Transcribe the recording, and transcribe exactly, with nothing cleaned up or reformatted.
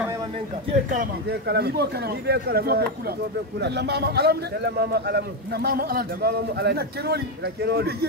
Ite kalama. Ite kalama. Ibo kalama. Ibe kalama. Ito be kula. Ito be kula. La mama alam de. La mama alamu. Na mama alam. Na mama mu alam. Na kenoli. Na kenoli.